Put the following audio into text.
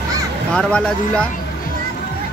Car वाला झूला।